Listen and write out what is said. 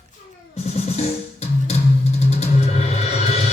(no speech)